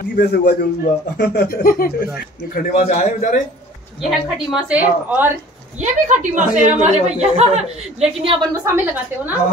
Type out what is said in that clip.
वैसे हुआ जो हुआ। ये खटीमा से आए बेचारे। ये है खटीमा से और ये भी खटीमा से है हमारे भैया, लेकिन यहाँ बनबसा में लगाते हो ना।